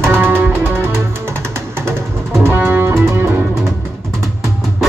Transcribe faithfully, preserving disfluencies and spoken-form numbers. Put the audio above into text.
(no speech)